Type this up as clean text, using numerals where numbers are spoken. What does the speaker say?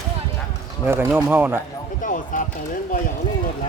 เมื่อกับโยมเฮาน่ะ เจ้าสัตว์แต่เล่นบ่อยากเอาลงรถ